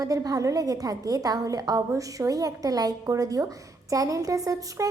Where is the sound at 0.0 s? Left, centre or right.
Right.